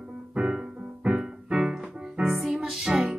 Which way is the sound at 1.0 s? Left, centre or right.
Right.